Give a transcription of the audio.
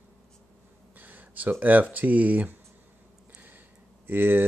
So FT is